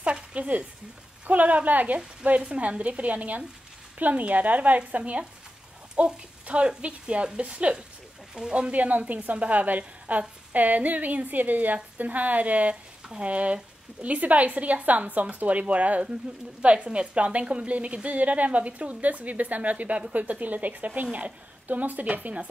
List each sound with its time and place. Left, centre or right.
0.0 s a woman's voice: right
2.4 s a woman's voice: right
8.4 s speech: centre
8.7 s a woman's voice: right